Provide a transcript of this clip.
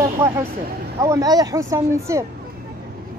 خويا حسين، هو معايا حسام نسير.